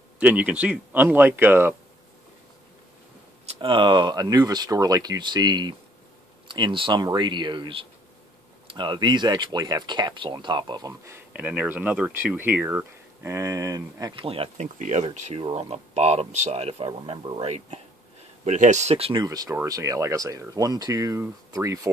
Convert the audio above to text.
And you can see, unlike a Nuvistor like you'd see in some radios, these actually have caps on top of them. And then there's another two here, and actually I think the other two are on the bottom side if I remember right. But it has six Nuvistors, so yeah, like I say, there's 1, 2, 3, 4,